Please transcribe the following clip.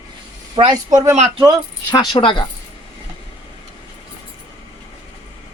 Price পড়বে মাত্র 700 টাকা।